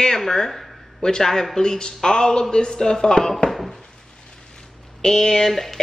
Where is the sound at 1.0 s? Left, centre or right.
Centre.